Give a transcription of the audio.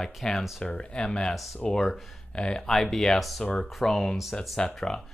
Cancer, MS, or IBS or Crohn's, etc.